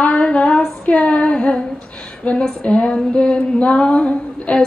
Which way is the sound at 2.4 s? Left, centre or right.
Centre.